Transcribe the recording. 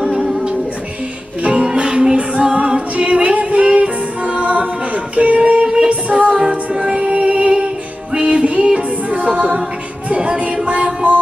Killing me softly with his song, killing me softly with his song, telling my whole.